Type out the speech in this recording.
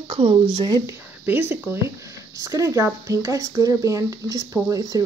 Close it. Basically, just gonna grab Pinkgize glitter band and just pull it through